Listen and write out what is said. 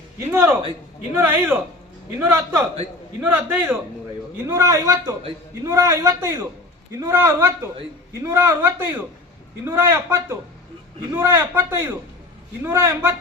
200, 205, 210, 215, 250, 255, 260, 265, 270, 275, 280.